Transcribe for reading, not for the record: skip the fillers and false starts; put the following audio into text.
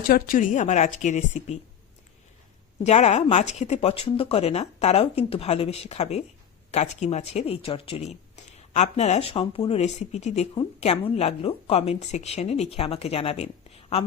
চচ্চড়ি আমার আজকের রেসিপি। যারা মাছ খেতে পছন্দ করে না তারাও কিন্তু ভালোবেসে খাবে কাচকি মাছের এই চচ্চড়ি। আপনারা সম্পূর্ণ রেসিপিটি দেখুন, কেমন লাগলো কমেন্ট সেকশনে লিখে আমাকে জানাবেন।